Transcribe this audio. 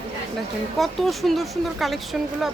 দেখেন কত সুন্দর সুন্দর কালেকশনগুলো।